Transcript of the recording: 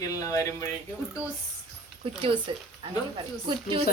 വരുമ്പോഴേക്കും കുറ്റൂസ്. കുറ്റൂസ്. കുറ്റൂസ്.